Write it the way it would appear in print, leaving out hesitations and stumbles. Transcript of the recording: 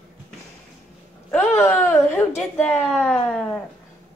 Oh, who did that?